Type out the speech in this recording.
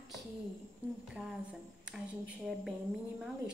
Aqui em casa a gente é bem minimalista.